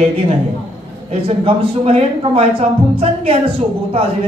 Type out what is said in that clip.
Ding ahi. Hichun gamsung a hin ka maicham phung chan gei na suhbuh ta jiuvin.